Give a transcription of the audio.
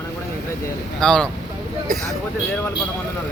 మనం కూడా ఎంకరేజ్ చేయాలి. అవును. కాకపోతే వేరే వాళ్ళు కొంతమంది ఉన్నారు.